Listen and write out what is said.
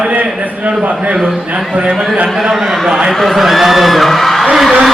രാവിലെ നസ്ലിനോട് പറഞ്ഞേ ഉള്ളൂ, ഞാൻ പ്രേമലു 2 തവണ കണ്ടു, ആദ്യത്തെ ദിവസം രണ്ടാമത്തെ ദിവസം.